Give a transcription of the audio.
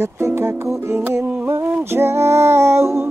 Ketika ku ingin menjauh.